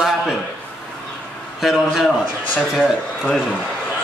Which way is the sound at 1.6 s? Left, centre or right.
Centre.